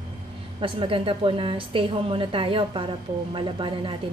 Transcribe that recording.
Mas maganda po na stay home muna tayo para po malabanan natin.